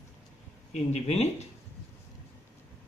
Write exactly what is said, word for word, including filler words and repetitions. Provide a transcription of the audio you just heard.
Indefinite.